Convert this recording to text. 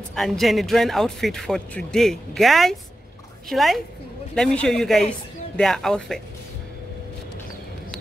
And Jenny Dren outfit for today, guys. Shall I? Let me show you guys their outfit.